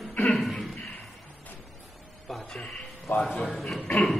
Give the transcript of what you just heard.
Pace. Pace.